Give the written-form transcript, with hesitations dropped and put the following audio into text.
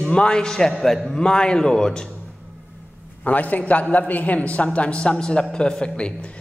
My shepherd, my Lord. And I think that lovely hymn sometimes sums it up perfectly.